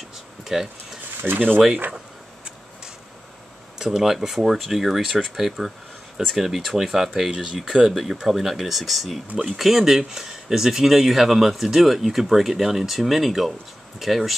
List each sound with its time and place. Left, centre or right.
0.5 s speech: centre
1.2 s speech: right
3.7 s speech: centre
7.8 s speech: centre